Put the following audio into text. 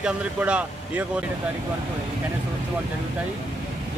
అందరికి కూడా ఈ యొక్క 7 తారీఖు వరకు ఈ గణేష్ ఉత్సవాలు జరుగుతాయి.